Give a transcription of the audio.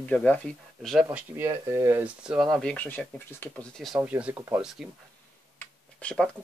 Bibliografii, że właściwie zdecydowana większość, jak nie wszystkie pozycje są w języku polskim. W przypadku